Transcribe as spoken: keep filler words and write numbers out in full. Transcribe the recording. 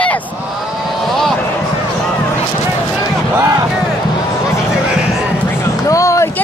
No, get.